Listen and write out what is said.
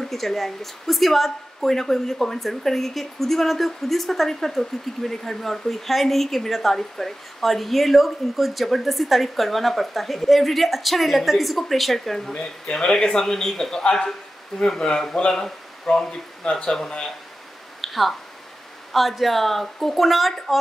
के चले आएंगे। उसके बाद कोई ना कोई मुझे कमेंट ज़रूर करेंगे कि खुद ही बनाते हो, खुद ही उसका तारीफ़ करते हो, क्योंकि मेरे घर में और कोई है नहीं कि मेरा तारीफ़ करे। और ये लोग, इनको ज़बरदस्ती तारीफ़ करवाना पड़ता है एवरीडे, अच्छा नहीं लगता किसी को प्रेशर करना। मैं कैमरा के सामने नहीं करता। आज तुम्हें बोला ना प्रॉन कितना अच्छा बनाया। हाँ, आज कोकोनट।